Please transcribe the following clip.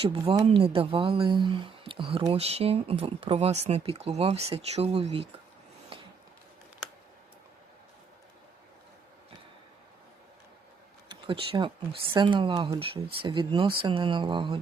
Щоб вам не давали гроші, про вас не піклувався чоловік. Хоча все налагоджується, відносини налагоджуються.